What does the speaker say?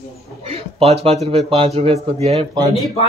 5-5 रुपए, 5 रुपए इसको दिए हैं, 5।